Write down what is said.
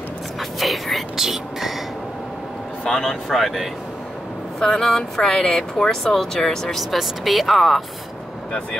It's my favorite Jeep. Fun on Friday. Fun on Friday. Poor soldiers are supposed to be off. That's the